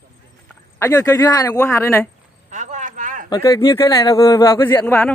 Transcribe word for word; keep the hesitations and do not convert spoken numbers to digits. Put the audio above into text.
Anh ơi, cây thứ hai này có hạt đây này. À, có hạt mà. Còn cây như cây này là vào cái diện có bán không?